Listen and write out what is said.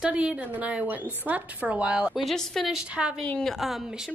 Studied and then I went and slept for a while. We just finished having Mission